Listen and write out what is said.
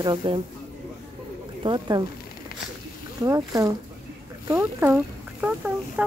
Трогаем. Кто там? Кто там? Кто там? Кто там?